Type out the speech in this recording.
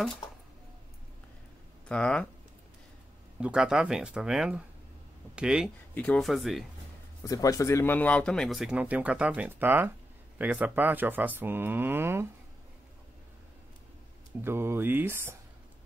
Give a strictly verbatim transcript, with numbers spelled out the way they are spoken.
Tá? Do catavento, tá vendo? Ok? E o que eu vou fazer? Você pode fazer ele manual também, você que não tem um catavento, tá? Pega essa parte, ó, faço um, dois,